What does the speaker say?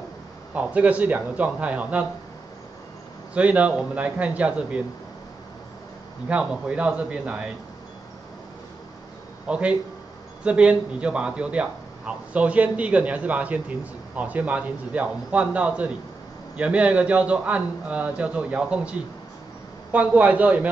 好，这个是两个状态哈。那所以呢，我们来看一下这边，你看我们回到这边来，OK，这边你就把它丢掉。好，首先第一个你还是把它先停止，好，先把它停止掉。我们换到这里，有没有一个叫做遥控器？换过来之后有没有？